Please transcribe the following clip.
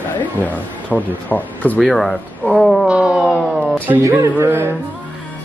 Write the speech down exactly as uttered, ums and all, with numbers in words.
Yeah, told you it's hot. Because we arrived. Oh, T V room.